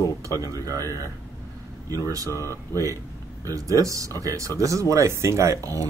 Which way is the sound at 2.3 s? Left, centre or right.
Left.